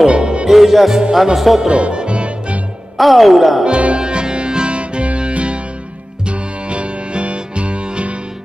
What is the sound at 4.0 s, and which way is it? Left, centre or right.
Music, right.